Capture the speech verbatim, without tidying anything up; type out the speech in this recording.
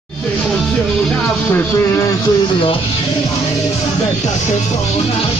Se emociona Pepe en serio. De esta persona.